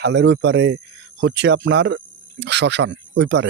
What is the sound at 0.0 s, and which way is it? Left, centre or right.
Speech, right.